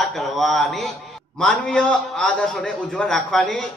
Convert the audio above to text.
કરવાની, માનવીય આદર્શોને ઉજ્જવળ રાખવાની.